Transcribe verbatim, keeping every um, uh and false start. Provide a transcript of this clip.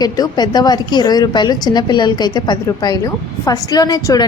Ticket పెద్దవారికి ఇరవై రూపాయలు, చిన్నపిల్లలకి అయితే పది రూపాయలు. ఫస్ట్ లోనే చూడండి.